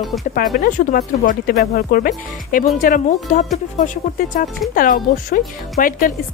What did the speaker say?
করতে পারবেন না, শুধুমাত্র বডিতে ব্যবহার করবেন। এবং যারা মুখ ধপধপে ফর্সা করতে চাচ্ছেন তারা অবশ্যই হোয়াইট গার্ল।